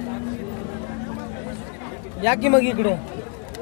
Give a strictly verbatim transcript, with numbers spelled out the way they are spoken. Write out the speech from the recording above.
या की मग इकडं.